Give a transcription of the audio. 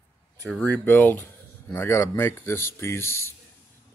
To rebuild, and I got to make this piece.